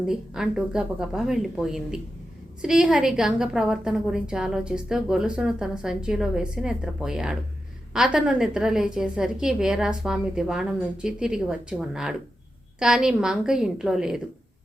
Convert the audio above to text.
అంటూ గబగబా వెళ్ళిపోయింది. శ్రీహరి గంగ ప్రవర్తన గురించి ఆలోచిస్తూ గొలుసును తన సంచిలో వేసి నిద్రపోయాడు. అతను నిద్రలేచేసరికి వీరాస్వామి దివాణం నుంచి తిరిగి వచ్చి ఉన్నాడు. కానీ మంగ ఇంట్లో లేదు.